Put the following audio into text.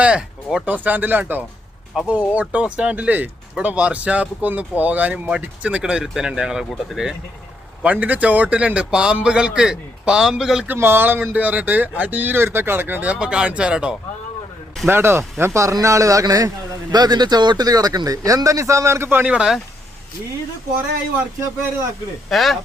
Auto സ്റ്റാൻഡിലാണ് കേട്ടോ. അപ്പൊ auto സ്റ്റാൻഡിലേ ഇവിടെ വർക്ക്ഷോപ്പൊക്കെ ഒന്ന് പോകാൻ മടിച്ചു നിക്കണ ഒരുത്തനുണ്ട് ഞങ്ങളെ കൂട്ടത്തില്. വണ്ടിന്റെ ചോട്ടിലുണ്ട് പാമ്പുകൾക്ക് മാളമുണ്ട് പറഞ്ഞിട്ട് അടിയിൽ ഒരുത്ത കിടക്കുന്നുണ്ട്. ഞാൻ ഇപ്പൊ കാണിച്ചു തരാട്ടോ. ഇതാട്ടോ ഞാൻ പറഞ്ഞ ആള് ഇതാക്കണേ. ഇതാ ഇതിന്റെ ചോട്ടില് കിടക്കണ്ട്. എന്താ നിസാമ എനിക്ക് പണി ഇവിടെ? ഇത് കൊറേ ആയി വർക്ക്ഷോപ്പ് ഇതാക്കണ്.